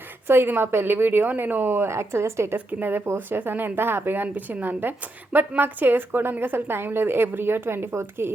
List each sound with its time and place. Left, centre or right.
0.3 s speech: right
2.7 s speech: right